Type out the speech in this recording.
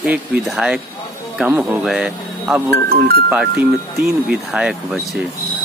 एक विधायक कम हो गए, अब उनकी पार्टी में 3 विधायक बचे।